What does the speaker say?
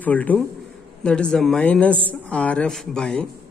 Equal to, that is the minus RF by